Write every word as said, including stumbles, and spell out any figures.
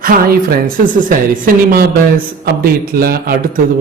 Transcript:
Hi friends, is sorry cinema buzz அப்டேட்டில் அடுத்தது.